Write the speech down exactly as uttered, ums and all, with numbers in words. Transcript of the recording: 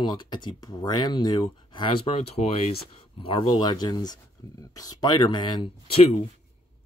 Look at the brand new Hasbro Toys Marvel Legends Spider-Man two.